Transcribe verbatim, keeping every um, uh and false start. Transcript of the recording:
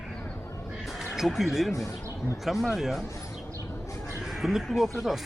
Çok iyi değil mi? Mükemmel ya. Fındıklı gofret.